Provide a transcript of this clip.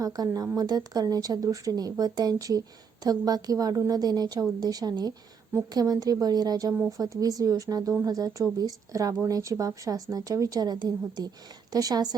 ग्राहकांना मदत करण्याच्या दृष्टीने व त्यांची थकबाकी वाढू न देण्याच्या उद्देशाने मुख्यमंत्री बळीराजा मोफत वीज योजना 2024 राबवण्याची बाब शासनाच्या विचाराधीन होती. तर शासन.